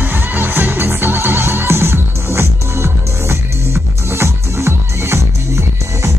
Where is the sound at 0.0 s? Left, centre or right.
Right.